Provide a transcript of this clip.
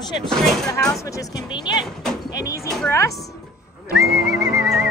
Shipped straight to the house, which is convenient and easy for us.